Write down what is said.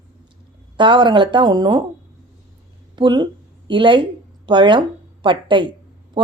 தாவரங்களை தான் உண்ணும். புல், இலை, பழம், பட்டை.